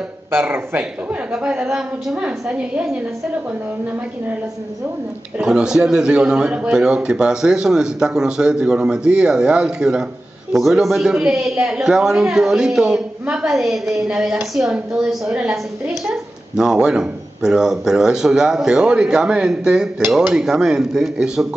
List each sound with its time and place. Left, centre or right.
0.3 s speech: right
1.3 s a man's voice: centre
5.4 s a man's voice: centre
16.5 s a man's voice: centre